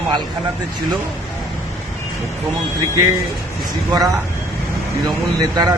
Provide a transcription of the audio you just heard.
মালখানাতে ছিল, মুখ্যমন্ত্রীকে খুশি করা, তৃণমূল নেতারা।